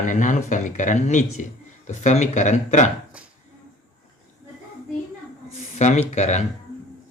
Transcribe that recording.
અને નાનું સમીકરણ નીચે. તો સમીકરણ 3, સમીકરણ.